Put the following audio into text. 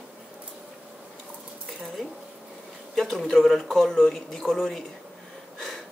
Ok. Più altro mi troverò il collo di colori.